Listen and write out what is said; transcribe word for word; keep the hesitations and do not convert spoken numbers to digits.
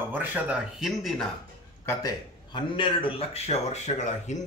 ವರ್ಷದ ಹಿಂದಿನ ಕತೆ, ಹನ್ನೆರಡು ಲಕ್ಷ ವರ್ಷಗಳ ಹಿಂದಿನ.